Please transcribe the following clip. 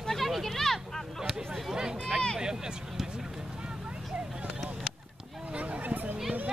Get it up!